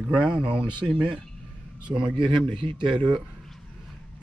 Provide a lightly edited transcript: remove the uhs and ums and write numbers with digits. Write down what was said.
Ground or on the cement. So I'm gonna get him to heat that up.